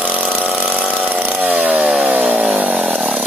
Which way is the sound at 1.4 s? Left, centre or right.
Right.